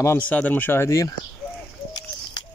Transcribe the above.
أمام السادة المشاهدين.